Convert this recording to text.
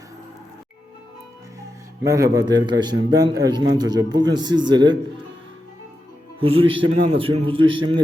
Merhaba değerli kardeşlerim, ben Ercüment Hoca. Bugün sizlere huzur işlemini anlatıyorum. Huzur işlemi